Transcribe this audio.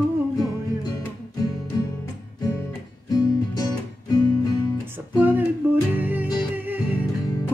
Como yo. Se pueden morir.